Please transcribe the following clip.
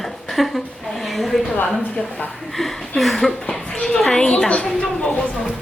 다행히 엘리베이터가 안 움직였다. 다행이다. 생존 보고서.